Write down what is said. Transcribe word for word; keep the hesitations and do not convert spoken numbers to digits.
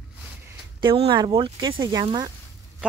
De un árbol que se llama.